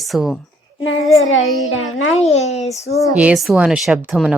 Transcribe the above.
నజరేయుడైన యేసు. యేసు అను శబ్దమున.